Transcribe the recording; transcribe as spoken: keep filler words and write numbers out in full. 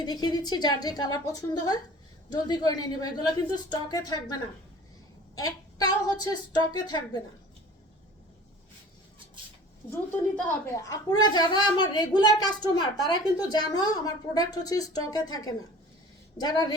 দেখিয়ে দিচ্ছি, যার যে কালার পছন্দ হয় জলদি করে নিয়ে নেবে। এগুলো কিন্তু স্টকে থাকবে না, একটাও হচ্ছে স্টকে থাকবে না, দ্রুত নিতে হবে। আপুরা যারা আমার রেগুলার কাস্টমার তারা কিন্তু জানো আমার প্রোডাক্ট হচ্ছে স্টকে থাকে না। যারা।